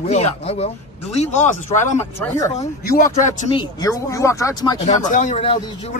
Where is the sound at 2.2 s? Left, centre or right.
Centre.